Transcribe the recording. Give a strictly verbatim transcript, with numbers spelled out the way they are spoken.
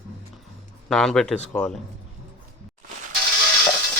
నానబెట్టేసుకోవాలి.